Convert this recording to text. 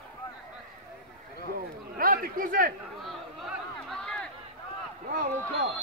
Vrati, Kuze! Bravo, Luka!